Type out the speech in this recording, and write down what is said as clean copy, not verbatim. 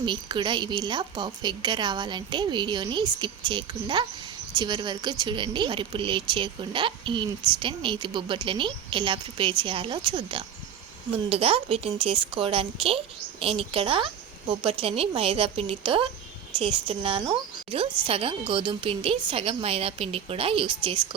మీకు కూడా ఇవి ఇలా పర్ఫెక్ట్గా రావాలంటే వీడియోని స్కిప్ చేయకుండా చివరి వరకు చూడండి. మరి ఇప్పుడు లేట్ చేయకుండా ఈ ఇన్స్టెంట్ నేతి బొబ్బట్లని ఎలా ప్రిపేర్ చేయాలో చూద్దాం. ముందుగా వీటిని చేసుకోవడానికి నేను ఇక్కడ బొబ్బట్లని మైదా పిండితో చేస్తున్నాను. మీరు సగం గోధుమ పిండి, సగం మైదా పిండి కూడా యూస్ చేసుకో.